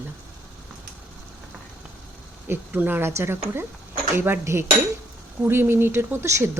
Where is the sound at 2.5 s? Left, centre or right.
Right.